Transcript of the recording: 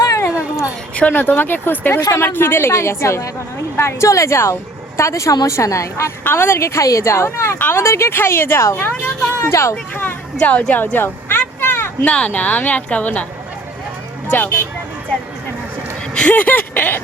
শোনো, তোমাকে খুঁজতে খুঁজতে আমার খিদে লেগে গেছে। চলে যাও, তাতে সমস্যা নাই, আমাদেরকে খাইয়ে যাও, আমাদেরকে খাইয়ে যাও, যাও যাও যাও যাও। না না, আমি আটকাবো না, যাও।